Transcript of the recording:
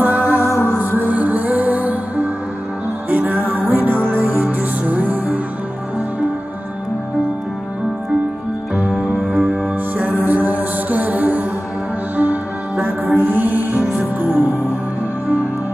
Hours lately, in our window lay in disarray. Shadows are scattered like rings of gold.